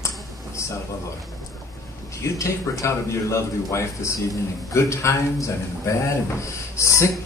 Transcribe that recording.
Salvador, do you take Raquel to be your lovely wife this evening in good times and in bad, and sick?